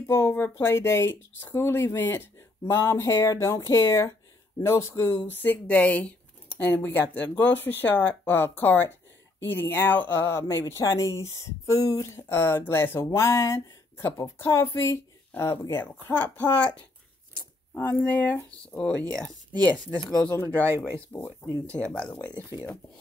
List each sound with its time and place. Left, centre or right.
0.0 s speech: left
10.7 s speech: left
17.7 s speech: left
18.8 s speech: centre